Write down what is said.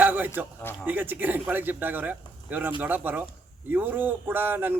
ಆಗೋಯ್ತು. ಈಗ ಚಿಕ್ಕನಾಯಕನಪಾಳ್ಯಕ್ಕೆ ಶಿಫ್ಟ್ ಆಗವ್ರೆ. ಇವ್ರು ನಮ್ಮ ದೊಡ್ಡಪ್ಪರು. ಇವರು ಕೂಡ. ನನ್ಗೆ.